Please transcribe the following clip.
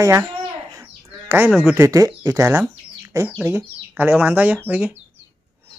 Ya. Kayak nunggu Dedek di dalam. Ayo mriki. Kali Om Anto ya mriki.